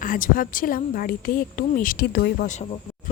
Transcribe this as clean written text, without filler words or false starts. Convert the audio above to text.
আজ ভাবছিলাম বাড়িতেই একটু মিষ্টি দই বসাবো।